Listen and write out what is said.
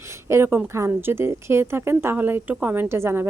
এরকম খান। যদি খেয়ে থাকেন তাহলে একটু কমেন্টে জানাবেন।